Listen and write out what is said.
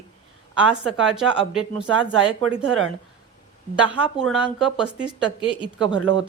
आज सकाळच्या अपडेटनुसार जायकवाडी धरण 10.35% इतकं भरलं होतं.